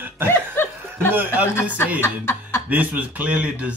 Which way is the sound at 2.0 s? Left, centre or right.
Left.